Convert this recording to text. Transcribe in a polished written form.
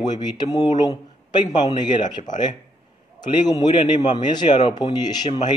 ဝေပြီး တမိုးလုံးပိတ်မှောင်နေခဲ့တာဖြစ်ပါတယ်။ကလေးကိုမွေးတဲ့နေ့မှာ မင်းဆရာတော်ဘုန်းကြီးအရှင်မဟိ